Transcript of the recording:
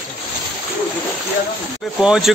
पहुंच।